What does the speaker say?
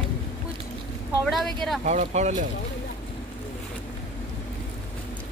कुछ फावड़ा वगैरह? फावड़ा, फावड़ा ले आओ।